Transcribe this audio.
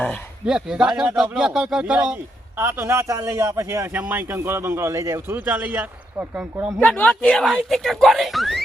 બે ભેગા થઈને મારી વાત કજિયા કર કર કરો. લીલાજી, આ તો ના ચાલે યાર, પછી શેમાઈ કંકોડો બંકોડો લઈ જાય એવું થોડું ચાલે યાર. પણ કંકોડામાં કે ડોકી વાઈ હતી કંકોરી.